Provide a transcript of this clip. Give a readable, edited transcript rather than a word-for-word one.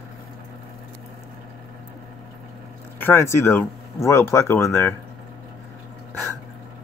Try and see the Royal Pleco in there.